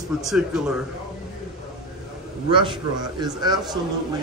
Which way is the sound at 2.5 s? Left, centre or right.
Centre.